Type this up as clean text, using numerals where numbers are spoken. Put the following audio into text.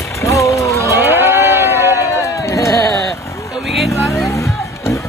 Oh! Tumingin, pare.